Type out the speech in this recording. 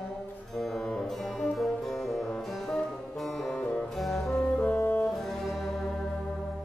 (no speech)